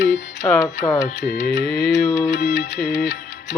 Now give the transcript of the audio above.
আকাশে উড়িছে।